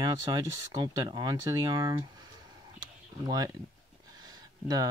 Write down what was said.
Out, so I just sculpted onto the arm what the